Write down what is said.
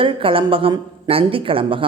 கலம்பகம் Nandi கலம்பகம்.